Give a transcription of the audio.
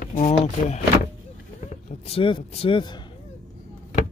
Okay, that's it, that's it.